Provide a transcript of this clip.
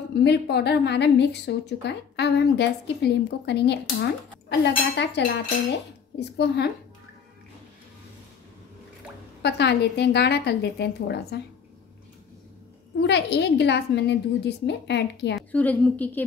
Milk powder हमारा mix हो चुका है। अब हम गैस की फ्लेम को करेंगे ऑन और लगातार चलाते हुए इसको हम पका लेते हैं, गाढ़ा कर लेते हैं थोड़ा सा। पूरा एक गिलास मैंने दूध इसमें ऐड किया। सूरजमुखी के